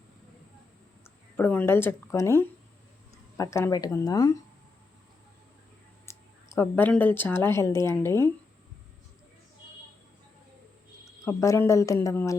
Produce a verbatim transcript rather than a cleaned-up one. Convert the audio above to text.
ఇప్పుడు ఉండలు చుట్టుకొని పక్కన పెట్టుకుందాం. కొబ్బరి ఉండలు చాలా హెల్తీ అండి. కొబ్బరి ఉండలు తినడం వల్ల.